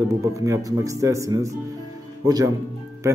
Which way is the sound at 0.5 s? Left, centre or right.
Centre.